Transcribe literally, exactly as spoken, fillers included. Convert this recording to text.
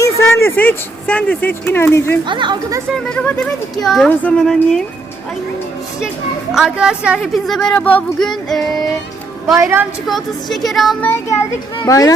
Sen de seç. Sen de seç. İn anneciğim. Ana arkadaşlar merhaba demedik ya. De o zaman annem. Ay düşecek. Arkadaşlar hepinize merhaba. Bugün e, bayram çikolatası şekeri almaya geldik ve Bayram.